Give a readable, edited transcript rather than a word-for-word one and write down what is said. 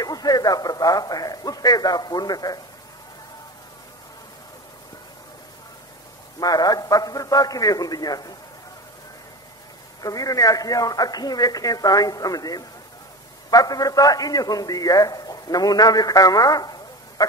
اسے دا پرتاپ ہے، اسے دا پن ہے۔ مہاراج، پتیورتا کیویں ہوندیاں؟ کبیر نے آکھیا، ہن اکھیں ویکھے تاں ہی سمجھے۔ پتیورتا انج ہوندی ہے، نمونہ وکھاواں۔